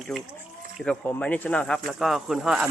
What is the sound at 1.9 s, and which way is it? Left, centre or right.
Speech, centre.